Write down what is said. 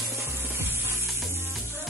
(no speech)